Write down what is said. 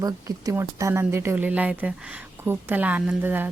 बघ किती मोठा नंदी ठेवलेला आहे, तर खूप त्याला आनंद झाला.